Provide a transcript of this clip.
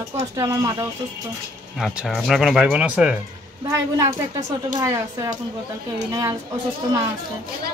কষ্ট, আমার মাটা অসুস্থ। আচ্ছা, আপনার কোনো ভাই বোন আছে? ভাই বোন আছে, একটা ছোট ভাই আছে, এখন বলতে কেউই নাই, আর অসুস্থ মা আছে।